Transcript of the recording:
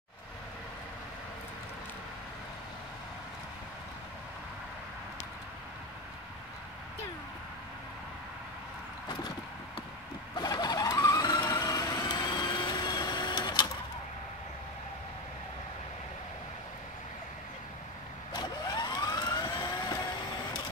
(no speech)